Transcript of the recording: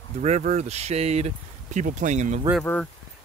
The river, the shade, people playing in the river.